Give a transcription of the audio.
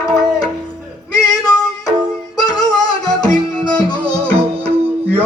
ನೀನು ಬರುವಾಗ ತಿನ್ನಲು.